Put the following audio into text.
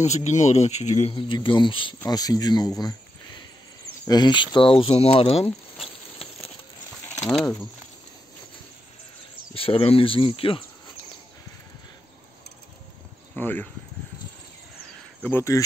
Ignorante, digamos assim, de novo, né? E a gente tá usando um arame, né? Esse aramezinho aqui, ó. Olha. Eu botei o